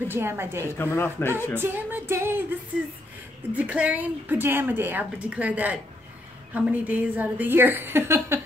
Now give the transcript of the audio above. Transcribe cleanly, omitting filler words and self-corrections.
Pajama day. She's coming off night shift. Pajama day. This is declaring pajama day. I've declared that how many days out of the year?